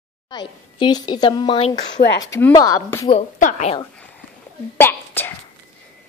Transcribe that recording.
Hi, this is a Minecraft mob profile. Bet.